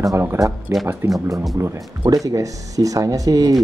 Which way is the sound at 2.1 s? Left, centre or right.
Right.